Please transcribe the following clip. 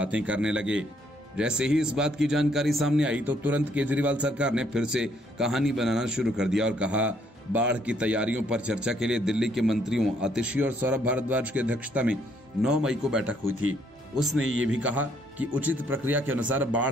बातें करने लगे। जैसे ही इस बात की जानकारी सामने आई तो तुरंत केजरीवाल सरकार ने फिर से कहानी बनाना शुरू कर दिया और कहा, बाढ़ की तैयारियों पर चर्चा के लिए दिल्ली के मंत्रियों आतिशी और सौरभ भारद्वाज की अध्यक्षता में 9 मई को बैठक हुई थी। उसने ये भी कहा कि उचित प्रक्रिया के अनुसार बाढ़।